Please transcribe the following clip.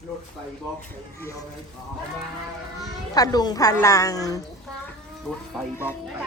รถไฟบอกไปเที่ยวในป่า พะรุงพลัง รถไฟบอกไป